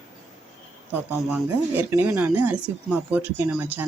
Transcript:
பார்ப்போம் வாங்க. ஏற்கனவே நான் அரிசி உப்புமா போட்டிருக்கேன் நம்ம சேனல்.